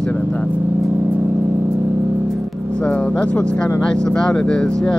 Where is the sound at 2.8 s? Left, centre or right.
Centre.